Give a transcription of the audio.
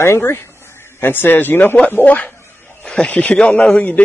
Angry and says, you know what, boy? You don't know who you're